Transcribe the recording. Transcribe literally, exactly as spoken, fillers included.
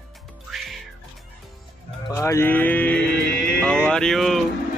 Bhaji, how are you?